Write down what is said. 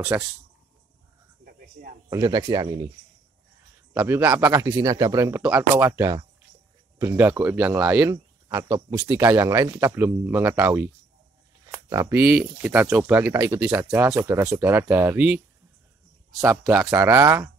Proses pendeteksian ini. Tapi juga apakah di sini ada pring petuk atau ada benda goib yang lain atau mustika yang lain, kita belum mengetahui. Tapi kita coba, kita ikuti saja saudara-saudara dari Sabda Aksara.